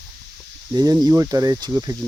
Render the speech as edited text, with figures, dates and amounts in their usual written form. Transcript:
내년 2월 달에 지급해 준다.